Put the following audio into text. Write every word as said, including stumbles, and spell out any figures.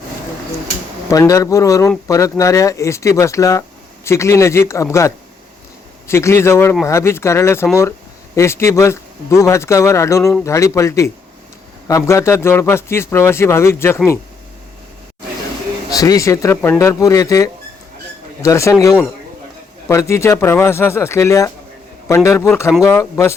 पंढरपूरवरून परतणाऱ्या S T बसला चिखलीनजीक अपघात. चिखलीजवळ महाबीज कार्यालयासमोर S T bus दुभाजकावर आढळून झाली पलटी. अपघातात जवळपास तीस प्रवासी भाविक जखमी. श्री क्षेत्र पंढरपूर येथे दर्शन घेऊन परतीच्या प्रवासास असलेल्या पंढरपूर खामगाव बस.